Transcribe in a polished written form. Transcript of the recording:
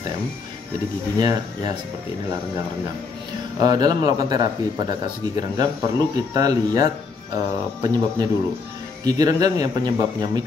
Jadi giginya ya seperti inilah, renggang-renggang. Dalam melakukan terapi pada kasus gigi renggang perlu kita lihat penyebabnya dulu. Gigi renggang yang penyebabnya.